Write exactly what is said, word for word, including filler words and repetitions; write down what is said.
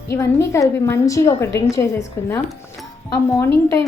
ఇవన్నీ కలిపి మంచిగా ఒక డ్రింక్ చేసేసుకుందాం. ఆ మార్నింగ్ టైం.